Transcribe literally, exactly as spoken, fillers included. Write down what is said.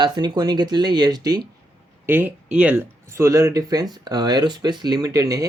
चाचणी कोणी घेतलेली? H D A L solar defence aerospace लिमिटेडने हे.